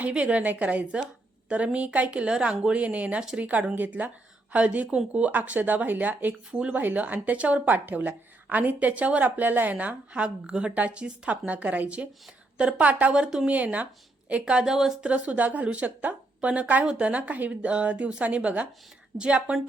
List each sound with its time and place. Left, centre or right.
0.1 s speech: centre
15.0 s speech: centre